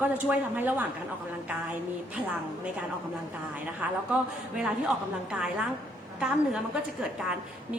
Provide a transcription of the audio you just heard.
ก็จะช่วยทำให้ระหว่างการออกกำลังกายมีพลังในการออกกำลังกายนะคะ แล้วก็เวลาที่ออกกำลังกายร่างกล้ามเนื้อมันก็จะเกิดการมี